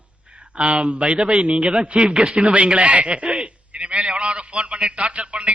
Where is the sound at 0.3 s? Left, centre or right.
Right.